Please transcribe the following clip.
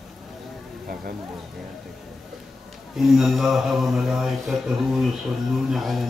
إن الله وملائكته يصلون على.